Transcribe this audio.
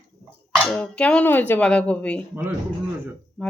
তো কেমন হয়েছে বাঁধাকপি? ভালো, খুব সুন্দর হয়েছে।